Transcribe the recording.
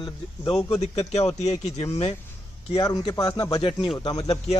मतलब लोगों को दिक्कत क्या होती है कि जिम में कि यार उनके पास ना बजट नहीं होता, मतलब कि।